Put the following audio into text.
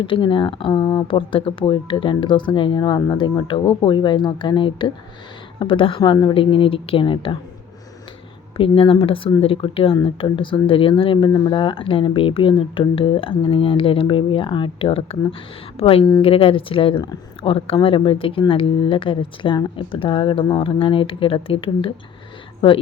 ഇങ്ങനെ പുറത്തൊക്കെ പോയിട്ട് 2 ദിവസം കഴിഞ്ഞാണ് വന്നത്. എങ്ങോട്ടോ പോയി വഴി നോക്കാനായിട്ട്. അപ്പോൾ ഇതാ വന്നിവിടെ ഇങ്ങനെ ഇരിക്കുകയാണ് കേട്ടോ. പിന്നെ നമ്മുടെ സുന്ദരിക്കുട്ടി വന്നിട്ടുണ്ട്. സുന്ദരി എന്ന് പറയുമ്പോൾ നമ്മുടെ ലെന ബേബി വന്നിട്ടുണ്ട്. അങ്ങനെ ഞാൻ ലെന ബേബിയെ ആട്ടി ഉറക്കുന്നു. അപ്പോൾ ഭയങ്കര കരച്ചിലായിരുന്നു. ഉറക്കം വരുമ്പോഴത്തേക്കും നല്ല കരച്ചിലാണ്. ഇപ്പോൾ ഇതാ കിടന്ന് ഉറങ്ങാനായിട്ട് കിടത്തിയിട്ടുണ്ട്. അപ്പോൾ.